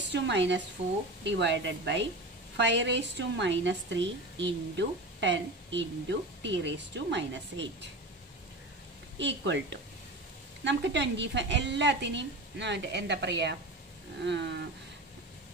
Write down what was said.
To minus 4 divided by 5 raise to minus 3 into 10 into T raise to minus 8 equal to നമുക്ക് 25 എല്ലാത്തിനെയും എന്താ പറയുക.